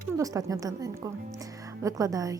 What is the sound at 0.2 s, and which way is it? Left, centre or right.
A woman's voice, centre.